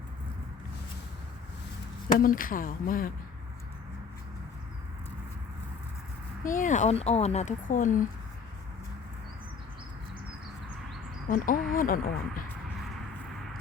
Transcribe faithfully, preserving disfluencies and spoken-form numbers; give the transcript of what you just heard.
แล้วมันขาวมาก เนี่ยอ่อนๆนะทุกคน อ่อนๆอ่อนๆ